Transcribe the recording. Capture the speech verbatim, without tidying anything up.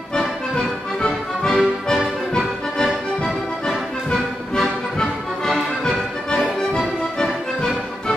(no speech)